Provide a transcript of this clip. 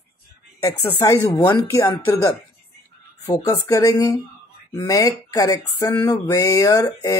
Exercise 1 के अंतर्गत focus करेंगे। Make correction where.